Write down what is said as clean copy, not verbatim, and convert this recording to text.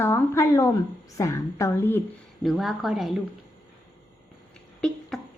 2 พัดลม 3 เตารีด หรือว่าข้อใดลูก ติ๊กตัก